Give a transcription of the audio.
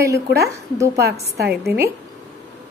ಇಲ್ಲೂ ಕೂಡ ಧೂಪ ಹಾಕಿಸ್ತಾ ಇದ್ದೀನಿ.